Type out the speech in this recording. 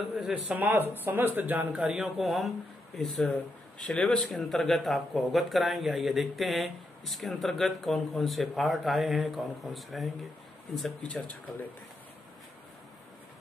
समस्त जानकारियों को हम इस सिलेबस के अंतर्गत आपको अवगत कराएंगे। आइए देखते हैं इसके अंतर्गत कौन कौन से पार्ट आए हैं, कौन कौन से रहेंगे, इन सब की चर्चा कर लेते हैं।